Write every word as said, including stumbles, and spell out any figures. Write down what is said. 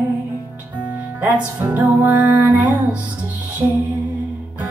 That's for no one else to share.